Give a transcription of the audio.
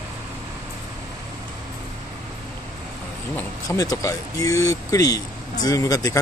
今のカメとかゆっくりズームがでか。